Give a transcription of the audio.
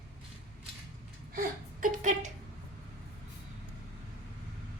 Cut cut.